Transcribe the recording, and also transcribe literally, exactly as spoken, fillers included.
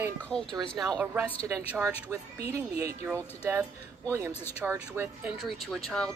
Coulter is now arrested and charged with beating the eight-year-old to death. Williams is charged with injury to a child.